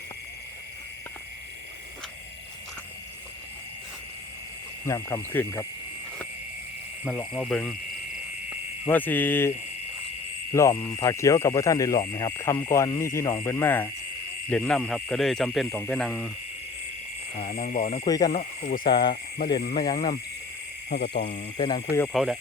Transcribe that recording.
ยามค่ำคืนครับ มาเลาะมาเบิง ว่าสิ ล้อมผ้าเขียวกับบ่ทันได้ล้อมนะครับค่ำก่อนมีพี่น้องเพิ่นมา เล่นน้ำครับ ก็เลยจำเป็นต้องไปนั่ง นั่งบอกนั่งคุยกันเนาะอุตส่าห์มาเล่นมาหยังนำ เราก็ต้องไปนั่งคุยกับเขาแหละ